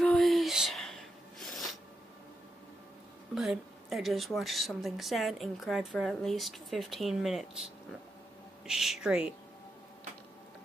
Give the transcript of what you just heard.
Voice. But I just watched something sad and cried for at least 15 minutes straight.